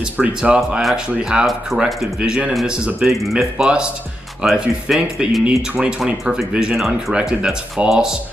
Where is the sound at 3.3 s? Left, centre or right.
Centre.